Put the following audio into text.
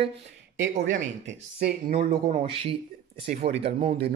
E ovviamente se non lo conosci sei fuori dal mondo e